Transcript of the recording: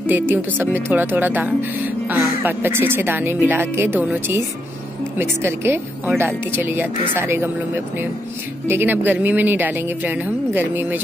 देती हूँ तो सब में थोड़ा थोड़ा 5-5 6-6 दाने मिला के दोनों चीज़ मिक्स करके और डालती चली जाती हूँ सारे गमलों में अपने। लेकिन अब गर्मी में नहीं डालेंगे फ्रेंड हम, गर्मी में।